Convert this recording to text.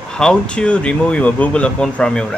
How to remove your Google account from your